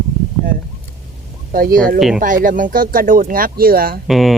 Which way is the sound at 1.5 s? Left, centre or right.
Right.